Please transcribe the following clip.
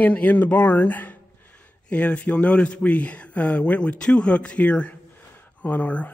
In the barn, and if you'll notice, we went with two hooks here on our